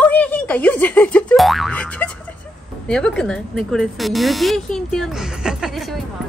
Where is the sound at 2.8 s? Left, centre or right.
Centre.